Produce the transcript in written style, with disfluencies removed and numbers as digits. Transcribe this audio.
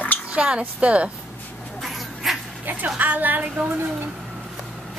Shiny stuff. Got your eyeliner going on.